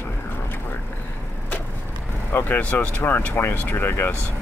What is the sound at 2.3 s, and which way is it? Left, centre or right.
Speech, left.